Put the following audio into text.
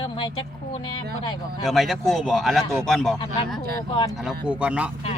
ติมให้จักคู่แน่บ่ได้บ่ เดี๋ยวไม่จะคู่บ่อันละตัวก่อนบ่ อันละคู่ก่อน อันละคู่ก่อนเนาะ ค่ะ